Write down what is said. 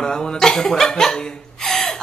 Una que temporada perdida.